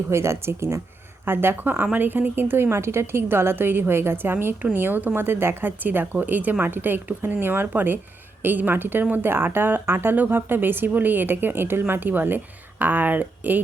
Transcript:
হয়ে যাচ্ছে কিনা। আর দেখো আমার এখানে কিন্তু ওই মাটিটা ঠিক দলা তৈরি হয়ে গেছে। আমি একটু নিয়েও তোমাদের দেখাচ্ছি। দেখো এই যে মাটিটা একটুখানি নেওয়ার পরে এই মাটিটার মধ্যে আটালো ভাবটা বেশি বলেই এটাকে এঁটেল মাটি বলে। আর এই